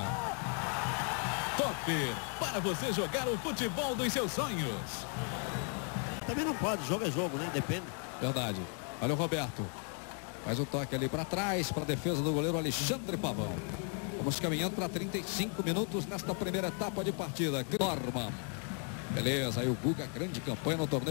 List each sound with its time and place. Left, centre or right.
0.1 s a sound: centre
4.4 s speech: centre
10.5 s speech: centre
14.5 s speech: centre